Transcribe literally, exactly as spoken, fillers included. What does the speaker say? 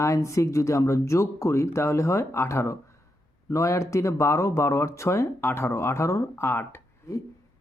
Nine six যদি আমরা যোগ করি তাহলে হয় আঠারো। নয় আর তিনে বারো, বারো আর ছয় আঠারো, আঠারোর আট।